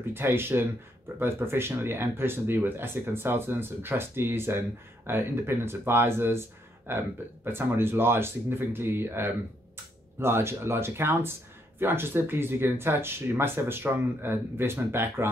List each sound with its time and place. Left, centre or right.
0.1 s speech: right